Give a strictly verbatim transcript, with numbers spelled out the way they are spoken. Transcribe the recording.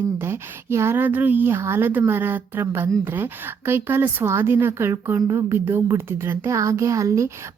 ಹಿಂದೆ ಯಾರಾದರೂ ಈ ಆಲದ ಮರ ಹತ್ರ ಬಂದರೆ ಕೈಕಾಲು ಸ್ವಾಧೀನ ಕಳ್ಕೊಂಡು ಬಿದ್ದೋಗ್ಬಿಡ್ತಿದ್ರಂತೆ. ಹಾಗೆ ಅಲ್ಲಿ.